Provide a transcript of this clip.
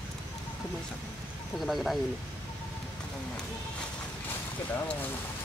ធ្វើមិនធ្វើក្តៅក្តៅនេះ គេតើបង។